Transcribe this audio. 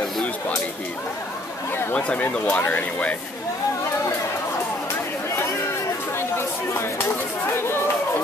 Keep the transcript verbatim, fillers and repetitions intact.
I lose body heat. Once I'm in the water, anyway. I'm not trying to be smart. I'm just trying to.